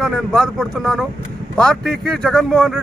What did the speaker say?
నేను బాధపడుతున్నాను. పార్టీకి జగన్మోహన్ రెడ్డి.